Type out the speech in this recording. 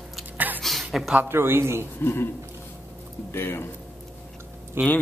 It popped real easy. Damn. You need